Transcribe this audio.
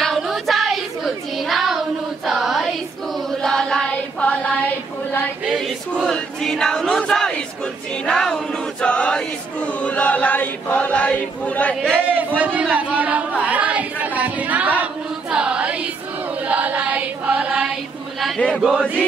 चिनाउनु छ स्कुल चिनाउनु छ स्कुललाई फलाई फुलाई। स्कुल चिनाउनु छ स्कुल चिनाउनु छ स्कुललाई फलाई फुलाई। ए गोजीमा चिनाउनु छ स्कुललाई फलाई फुलाई। ए गोजी।